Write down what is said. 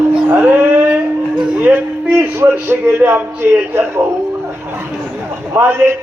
अरे 31 वर्ष गेले आमचे याच्यात भाऊ. माझे.